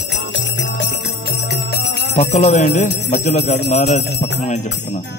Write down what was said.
పక్కలో వేయండి, మధ్యలో కాదు, మహారాజ్ పక్కన వేయని చెప్తున్నా.